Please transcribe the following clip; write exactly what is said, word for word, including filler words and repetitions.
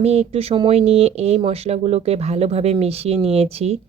আমি একটু সময় নিয়ে এই মশলাগুলোকে ভালোভাবে মিশিয়ে নিয়েছি।